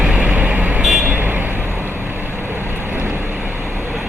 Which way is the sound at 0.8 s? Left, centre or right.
Centre.